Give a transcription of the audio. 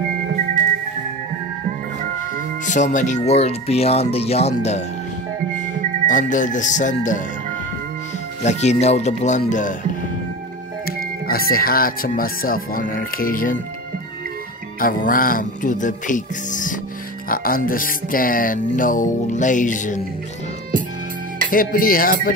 So many words beyond the yonder, under the sunder, like you know the blunder. I say hi to myself on an occasion. I rhyme through the peaks. I understand no lesion. Hippity hoppity.